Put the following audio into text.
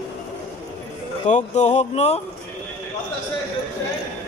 Tuhog-tuhog, no?